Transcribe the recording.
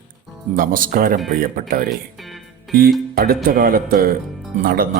നമസ്കാരം പ്രിയപ്പെട്ടവരെ, ഈ അടുത്ത കാലത്ത് നടന്ന